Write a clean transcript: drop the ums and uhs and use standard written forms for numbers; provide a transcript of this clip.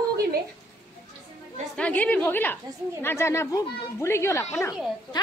나 개비 보길라. 나 자나 부 불리교라 코나.